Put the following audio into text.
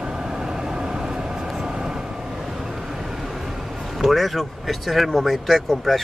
Por eso, este es el momento de comprar.